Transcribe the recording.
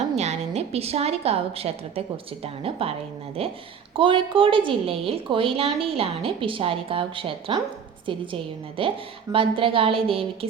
ഞാനിന്ന് പിഷാരികാവ് ക്ഷേത്രത്തെ കുറിച്ചിട്ടാണ് പറയുന്നത്. കോഴിക്കോട് ജില്ലയിൽ കൊയിലാണ്ടിയിലാണ് പിഷാരികാവ് ക്ഷേത്രം സ്ഥിതി ചെയ്യുന്നത്. ഭദ്രകാളി ദേവിക്ക്